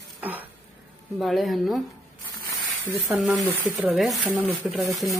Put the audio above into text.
ಬಾಳೆಹಣ್ಣು, ಇದು ಸಣ್ಣ ಉಪ್ಪಿಟ್ಟು ರವೆ, ಸಣ್ಣ ಉಪ್ಪಿಟ್ಟು ರವೆ ತಿನ್ನೋ.